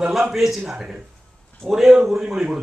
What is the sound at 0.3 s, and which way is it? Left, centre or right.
A man's voice, centre.